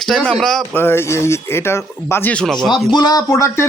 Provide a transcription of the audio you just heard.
Time আমরা এটা বাজিয়ে শোনাবো আর কি। সবগুলা প্রোডাক্টের।